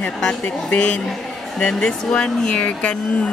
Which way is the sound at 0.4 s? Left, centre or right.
Centre.